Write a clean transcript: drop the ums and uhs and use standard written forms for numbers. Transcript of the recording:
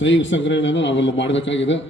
ಸಂಗ್ರಹಣೆಯನ್ನು ನಾವೆಲ್ಲ ಮಾಡಬೇಕಾಗಿದೆ.